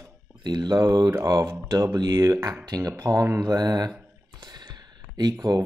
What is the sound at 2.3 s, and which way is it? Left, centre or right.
Speech, right.